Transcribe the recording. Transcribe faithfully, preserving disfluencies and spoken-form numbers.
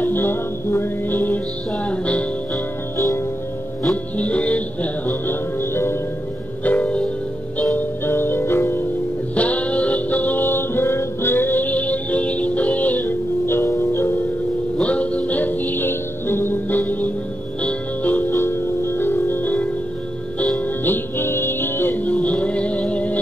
My graveside with tears down my cheek. As I looked on her grave, there was a message to me. Meet me in heaven.